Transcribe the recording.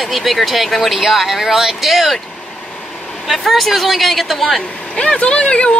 Bigger tank than what he got, and we were like, dude! At first he was only gonna get the one. Yeah, it's only gonna get